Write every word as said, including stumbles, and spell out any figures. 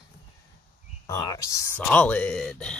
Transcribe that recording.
are solid.